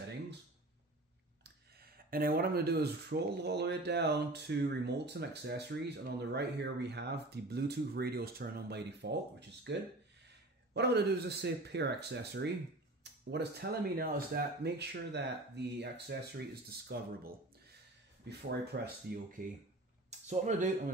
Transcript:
Settings. And then what I'm going to do is scroll all the way down to remotes and accessories. And on the right here, we have the Bluetooth radios turned on by default, which is good. What I'm going to do is just say pair accessory. What it's telling me now is that make sure that the accessory is discoverable before I press the OK. So what I'm going to do, I'm